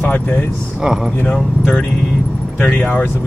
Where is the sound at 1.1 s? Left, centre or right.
Left.